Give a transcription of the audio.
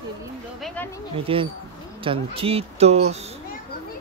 Ahí tienen chanchitos.